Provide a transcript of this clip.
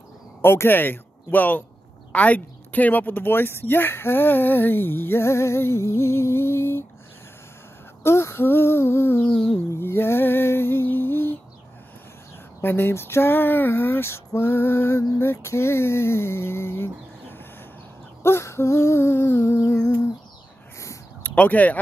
Okay, well, I came up with the voice. Yeah, yeah. Ooh, yeah. My name's Josh Wunderking. Ooh. Okay,